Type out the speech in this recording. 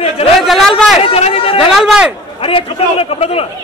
ए जलाल भाई, जलाल भाई, अरे कपड़ा दो ना, कपड़ा दो ना।